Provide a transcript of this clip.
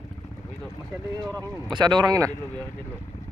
Itu masih ada orangnya. Masih ada orangnya nah. Dulu, biar aja dulu.